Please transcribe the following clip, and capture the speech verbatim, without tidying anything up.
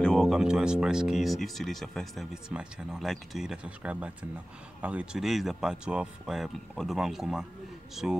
Welcome to Express Keys. If today is your first time visiting my channel, I'd like you to hit the subscribe button now. Okay, today is the part two of um, Odomankoma. So.